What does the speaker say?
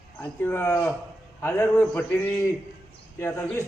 आणि ते 1000 रुपये पट्टीने ते आता 20.